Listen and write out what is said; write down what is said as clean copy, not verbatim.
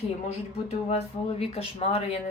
Можуть бути у вас в голові кошмари, я не